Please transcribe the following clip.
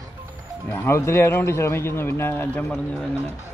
ഞങ്ങൾ ഒത്തിരി നേരം കൊണ്ട് ശ്രമിക്കുന്നു. പിന്നെ അച്ഛൻ പറഞ്ഞത് അങ്ങനെ.